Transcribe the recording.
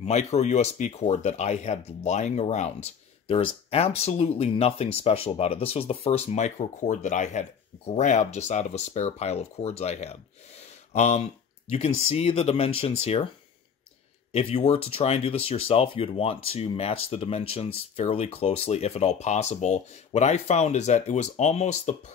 Micro USB cord that I had lying around. There is absolutely nothing special about it. This was the first microcord that I had grabbed just out of a spare pile of cords I had. You can see the dimensions here. If you were to try and do this yourself, you'd want to match the dimensions fairly closely, if at all possible. What I found is that it was almost the